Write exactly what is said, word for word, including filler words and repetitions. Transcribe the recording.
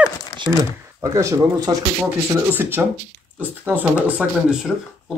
Şimdi arkadaşlar ben bunu saç kurutma makinesinde ısıtacağım. Isıttıktan sonra da ıslak mendil sürüp